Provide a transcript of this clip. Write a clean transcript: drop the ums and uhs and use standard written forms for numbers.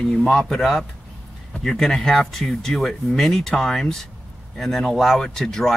And you mop it up. You're going to have to do it many times and then allow it to dry.